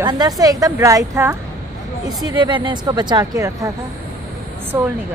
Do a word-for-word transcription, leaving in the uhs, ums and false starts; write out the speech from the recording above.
अंदर से एकदम ड्राई था, इसीलिए मैंने इसको बचा के रखा था। सोल नहीं।